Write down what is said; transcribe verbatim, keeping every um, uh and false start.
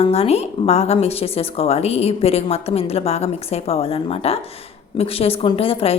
కానీ బాగా మిక్స్ చేసేసుకోవాలి. ఈ పెరుగు మొత్తం ఇందులో బాగా మిక్స్ అయిపోవాలన్నమాట. మిక్స్ చేసుకుంటే ఇది ఫ్రై.